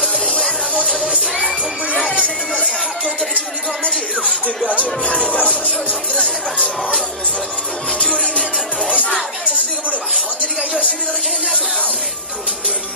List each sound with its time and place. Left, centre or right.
0.0 s music: left
1.0 s music: right
2.2 s music: left
6.1 s speech: left
8.0 s music: left